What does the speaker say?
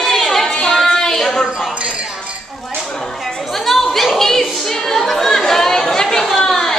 That's fine. Never mind. Oh no, Big He's too. Come on, guys, everyone.